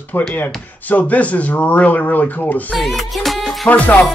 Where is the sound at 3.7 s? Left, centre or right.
Left.